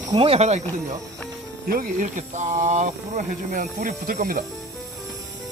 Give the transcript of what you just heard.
구멍이 하나 있거든요. 여기 이렇게 딱 불을 해주면 불이 붙을 겁니다.